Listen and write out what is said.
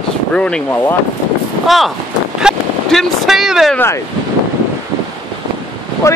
Just ruining my life. Oh, didn't see you there, mate. What